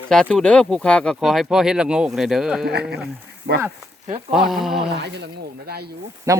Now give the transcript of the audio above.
สาธุเด้อผู้ค้าก็ขอให้พ่อเฮ็ดละโงกหน่อยเด้อ มาเถือก้อนมันหลายเห็ดละโงกนะได้อยู่ น้ำ